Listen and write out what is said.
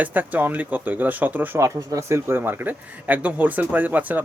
Price থাকছে only কত? এগুলো 1700-1800 টাকা সেল করে মার্কেটে, একদম হোলসেল প্রাইসে পাচ্ছেন।